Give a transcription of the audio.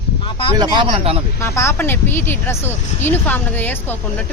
మా పాపని వీళ్ళ పాపనంట అన్నది. మా పాపని PT dress uniform వేసుకోకుండా.